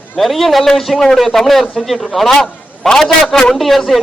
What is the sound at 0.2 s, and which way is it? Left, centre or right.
A man's voice, centre.